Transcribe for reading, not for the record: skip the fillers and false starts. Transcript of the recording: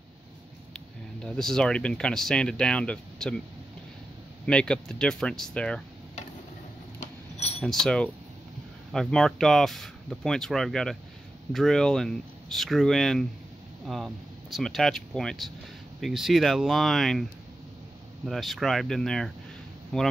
And this has already been kind of sanded down to make up the difference there. And so I've marked off the points where I've got to drill and screw in some attachment points. But you can see that line that I scribed in there. And what I'm